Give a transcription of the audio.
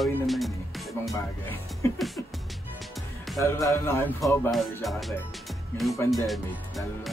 Naman eh, sa ibang bagay. Lalo-lalo na ngayon, bumabawi siya kasi ngayong pandemic, lalo.